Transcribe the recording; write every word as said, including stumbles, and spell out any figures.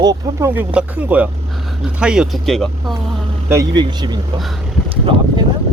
편평비보다 큰 거야. 이 타이어 두께가. 아. 내가 이백육십이니까. 그리고 앞에는?